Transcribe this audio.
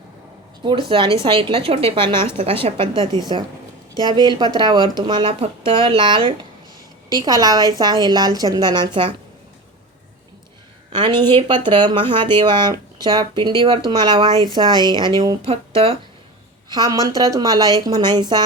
पुढचं आणि साईडला छोटे पानं असतात अशा पद्धतीचं. त्या बेलपत्रावर तुम्हाला फक्त लाल टीका लावायचा आहे, लाल चंदनाचा. आणि हे पत्र महादेवाच्या पिंडीवर तुम्हाला व्हायचं आहे आणि फक्त हा मंत्र तुम्हाला एक म्हणायचा.